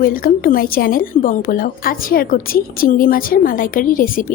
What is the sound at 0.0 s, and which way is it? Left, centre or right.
A woman's voice, left.